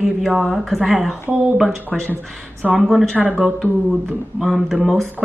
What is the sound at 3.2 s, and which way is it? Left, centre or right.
Speech, centre.